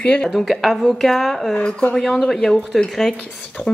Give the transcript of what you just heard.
Donc avocat, coriandre, yaourt grec, citron.